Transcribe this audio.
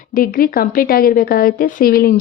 Degree complete ಆಗಿರಬೇಕಾಗುತ್ತೆ civil.